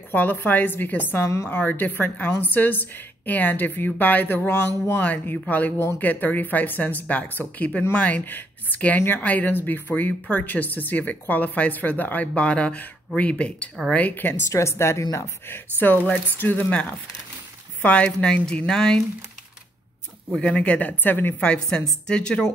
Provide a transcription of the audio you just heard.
Qualifies because some are different ounces, and if you buy the wrong one, you probably won't get 35 cents back. So keep in mind, scan your items before you purchase to see if it qualifies for the Ibotta rebate. All right, can't stress that enough. So let's do the math. $5.99. We're going to get that 75 cents digital.